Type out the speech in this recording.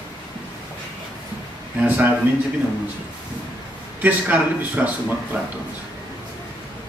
यहाँ सायद मिन्जी पनि हुनुहुन्छ। त्यस कारणले विश्वासको मत प्राप्त हुन्छ।